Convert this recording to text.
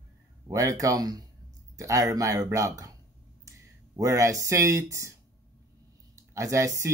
Welcome to Irie Myrie blog, where I say it as I see.